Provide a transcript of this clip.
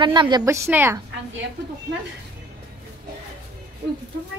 नाम जेबो सिनाया। आं जेबो दख'ना।